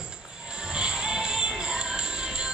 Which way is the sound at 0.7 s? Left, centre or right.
Centre.